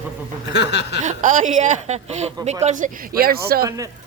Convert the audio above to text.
Oh yeah, because you're so Open it.